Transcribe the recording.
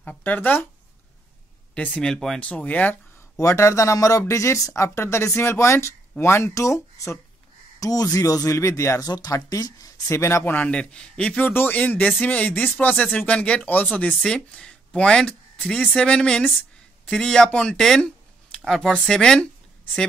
After the decimal point. So here what are the number of digits after the decimal point? 1 2. So 2 zeros will be there. So 37 upon 100. If you do in decimal this process, you can get also this. See, 0.37 means 3 upon 10, or for 7, 7.